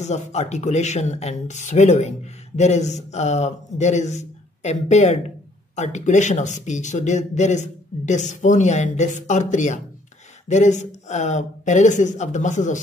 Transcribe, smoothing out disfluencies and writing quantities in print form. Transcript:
Of articulation and swallowing. There is impaired articulation of speech, so there is dysphonia and dysarthria. There is paralysis of the muscles of